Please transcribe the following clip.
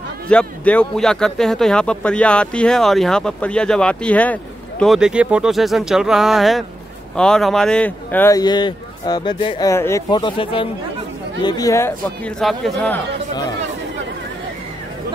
जब देव पूजा करते हैं तो यहाँ पर परिया आती है और यहाँ पर परिया जब आती है तो देखिए फोटो सेशन चल रहा है। और हमारे ये एक फोटो सेशन ये भी है वकील साहब के साथ।